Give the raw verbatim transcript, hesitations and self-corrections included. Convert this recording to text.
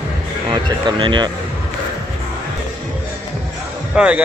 I wanna check the menu out. All right, guys.